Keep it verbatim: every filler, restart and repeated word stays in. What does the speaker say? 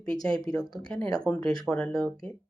বেজায় বিরক্ত, কেন এরকম ড্রেস পরালো ওকে।